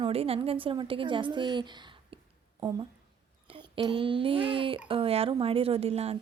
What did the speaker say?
ನೋಡಿ, ನನಗನ್ಸಿರೋ ಮಟ್ಟಿಗೆ ಜಾಸ್ತಿ ಹೋಮ ಎಲ್ಲಿ ಯಾರೂ ಮಾಡಿರೋದಿಲ್ಲ.